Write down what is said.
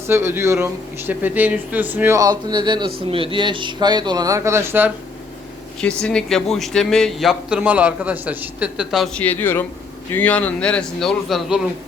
Ödüyorum. İşte peteğin üstü ısınıyor, altı neden ısınmıyor diye şikayet olan arkadaşlar kesinlikle bu işlemi yaptırmalı arkadaşlar. Şiddetle tavsiye ediyorum. Dünyanın neresinde olursanız olun.